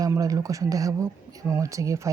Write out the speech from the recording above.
আমরা লোকেশন দেখাবো এবং হচ্ছে গিয়ে।